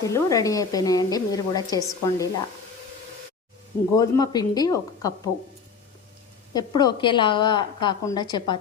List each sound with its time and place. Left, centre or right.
0.0 s a woman's voice: centre
3.9 s a woman's voice: centre
6.5 s a woman's voice: centre